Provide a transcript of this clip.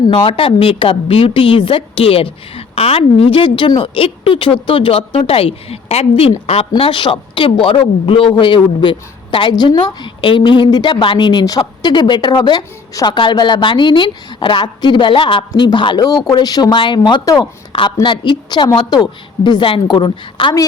Not a makeup, beauty is a care. আর নিজের জন্য একটু ছোট্ট যত্নটাই একদিন আপনার সবচেয়ে বড় গ্লো হয়ে উঠবে। তাই জন্য এই মেহেন্দিটা বানিয়ে নিন, সবথেকে বেটার হবে সকালবেলা বানিয়ে নিন, রাত্রির বেলা আপনি ভালো করে সময় মতো আপনার ইচ্ছা মতো ডিজাইন করুন। আমি।